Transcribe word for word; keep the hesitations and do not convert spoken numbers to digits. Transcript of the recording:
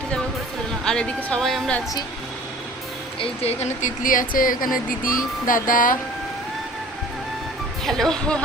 যাবে করে চলে এলাম। আর এদিকে সবাই আমরা আছি। এই যে এখানে তিতলি আছে, এখানে দিদি, দাদা, হ্যালো।